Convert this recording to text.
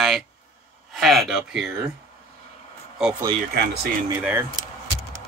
Head up here. Hopefully you're kind of seeing me there.